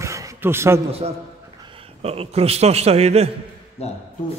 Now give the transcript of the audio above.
Tu sad, kroz to šta ide? Da, tu.